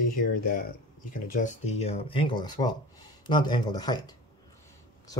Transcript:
See here that you can adjust the angle as well. Not the angle, the height. So